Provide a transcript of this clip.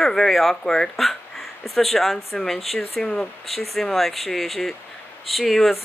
They were very awkward, especially Ahn Soomin. She seemed like she was